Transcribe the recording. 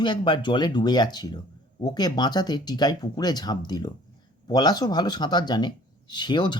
একবার জলে ডুবে যাচ্ছিল, ওকে বাঁচাতে টিকাই পুকুরে ঝাঁপ দিল। পলাশও ভালো সাঁতার জানে, সেও।